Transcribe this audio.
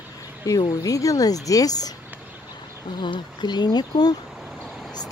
И увидела здесь клинику.